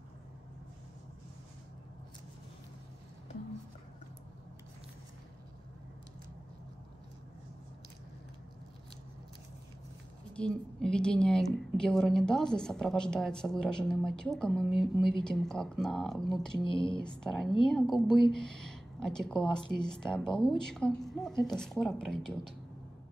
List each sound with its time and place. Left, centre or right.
10.3 s a woman's voice: centre
16.5 s speech: centre
17.0 s a woman's voice: centre